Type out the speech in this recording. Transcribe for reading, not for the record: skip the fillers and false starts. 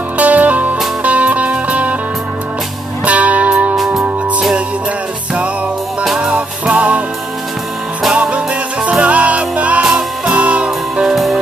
I tell you that it's all my fault. Problem is it's not my fault.